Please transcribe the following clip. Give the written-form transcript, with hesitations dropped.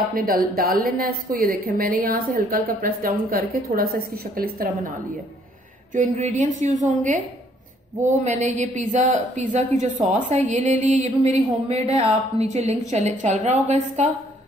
आपने डाल लेना है इसको। ये देखें, मैंने यहाँ से हल्का हल्का प्रेस डाउन करके थोड़ा सा इसकी शक्ल इस तरह बना ली है। जो इंग्रेडिएंट्स यूज होंगे वो मैंने ये पिज़्ज़ा की जो सॉस है ये ले ली है, ये भी मेरी होममेड है। आप नीचे लिंक चल रहा होगा इसका।